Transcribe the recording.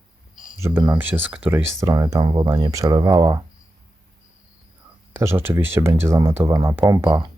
żeby nam się z którejś strony tam woda nie przelewała. Też oczywiście będzie zamontowana pompa.